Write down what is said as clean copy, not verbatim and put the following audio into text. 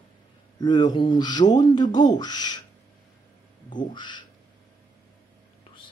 Le rond jaune de gauche. Gauche.